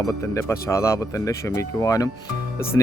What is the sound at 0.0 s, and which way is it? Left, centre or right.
Speech, left.